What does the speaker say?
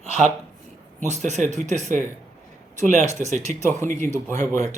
হাত মুছতেছে, ধুইতেছে, চলে আসতেছে, ঠিক তখনই কিন্তু ভয়াবহ একটা।